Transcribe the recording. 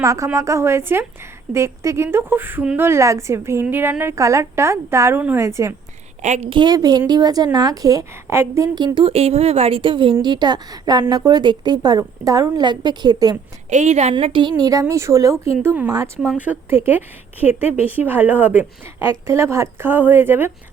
মাখা মাখা হয়েছে, দেখতে কিন্তু খুব সুন্দর লাগছে। ভেন্ডি রান্নার কালারটা দারুণ হয়েছে। একঘেয়ে ভেন্ডি ভাজা না খেয়ে একদিন কিন্তু এইভাবে বাড়িতে ভেন্ডিটা রান্না করে দেখতেই পারো, দারুণ লাগবে খেতে। এই রান্নাটি নিরামিষ হলেও কিন্তু মাছ মাংসর থেকে খেতে বেশি ভালো হবে। এক থালা ভাত খাওয়া হয়ে যাবে।